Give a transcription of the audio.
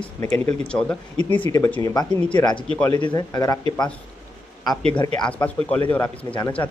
Mechanical की 14, इतनी सीटें बची हुई हैं। बाकी नीचे राजकीय कॉलेजेस हैं। अगर आपके पास, आपके घर के आसपास कोई कॉलेज है और आप इसमें जाना चाहते